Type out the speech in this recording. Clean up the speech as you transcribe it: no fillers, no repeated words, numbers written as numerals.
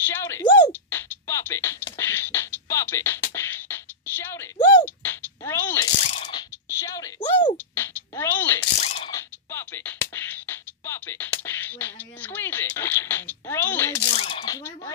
Shout it. Woo! Bop it. Bop it. Shout it. Woo! Roll it. Shout it. Woo! Roll it. Bop it. Bop it. Wait, I gotta squeeze it. Roll it. Do I want?